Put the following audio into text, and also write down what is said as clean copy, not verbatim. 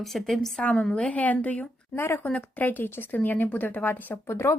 Тим самим легендою. На рахунок третьої частини я не буду вдаватися в подробиці.